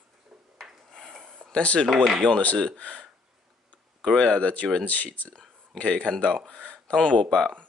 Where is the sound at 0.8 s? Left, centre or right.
Centre.